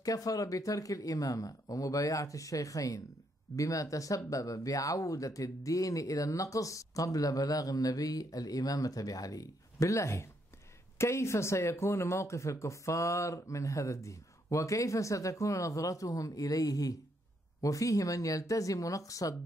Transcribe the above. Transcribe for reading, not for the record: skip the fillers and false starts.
كفر بترك الإمامة ومبايعة الشيخين بما تسبب بعودة الدين إلى النقص قبل بلاغ النبي الإمامة بعلي. بالله كيف سيكون موقف الكفار من هذا الدين؟ وكيف ستكون نظرتهم إليه؟ وفيه من يلتزم نقص.